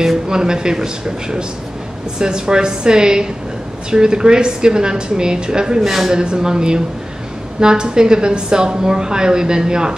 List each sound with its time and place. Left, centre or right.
0.3 s a woman's voice: centre
5.8 s speech: centre
6.1 s a woman's voice: centre